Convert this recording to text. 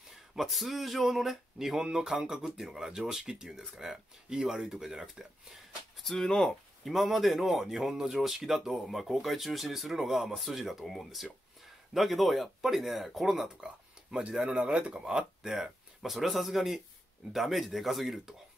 まあ、通常のね、日本の感覚っていうのかな、常識っていうんですかね、いい悪いとかじゃなくて、普通の今までの日本の常識だと、まあ、公開中止にするのが、まあ、筋だと思うんですよ。だけど、やっぱりね、コロナとか、まあ、時代の流れとかもあって、まあ、それはさすがにダメージでかすぎると。